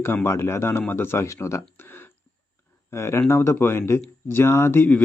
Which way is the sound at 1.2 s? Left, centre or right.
Left.